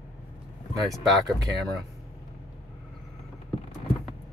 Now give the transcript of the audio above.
Nice backup camera.